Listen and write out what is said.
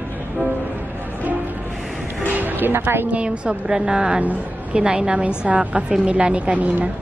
Kinakain niya yung sobra na ano, kinain namin sa Cafe Milani kanina.